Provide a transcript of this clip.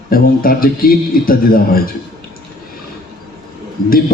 এবং তার যে কিট ইত্যাদি দেওয়া হয়েছে। দিব্যা।